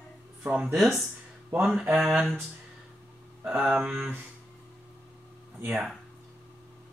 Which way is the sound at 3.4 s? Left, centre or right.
Centre.